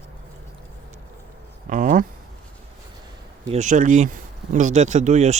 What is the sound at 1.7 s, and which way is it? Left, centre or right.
Speech, right.